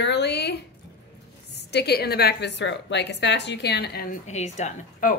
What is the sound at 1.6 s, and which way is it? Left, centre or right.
A woman's voice, left.